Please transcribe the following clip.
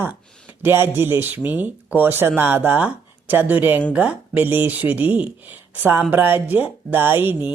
Rajyalakshmi കോശനാഥ Chaturanga ബലേശ്വരി സാമ്രാജ്യദായിനി.